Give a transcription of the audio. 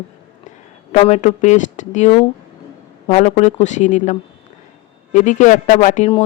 Tomato paste দিয়েও ভালো করে কষিয়ে নিলাম। এদিকে একটা বাটির মধ্যে।